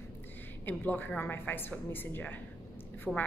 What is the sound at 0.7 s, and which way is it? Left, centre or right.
A woman's voice, left.